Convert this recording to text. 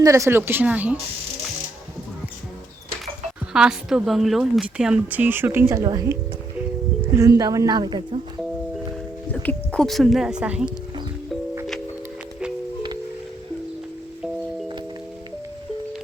सुंदर असं लोकेशन आहे. हाच तो बंगलो जिथे आमची शूटिंग चालू आहे. वृंदावन नाव आहे त्याचं, जो की खूप सुंदर असं आहे.